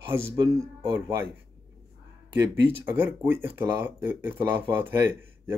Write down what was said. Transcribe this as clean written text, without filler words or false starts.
Husband और wife के बीच अगर कोई इख्तलाफात है या।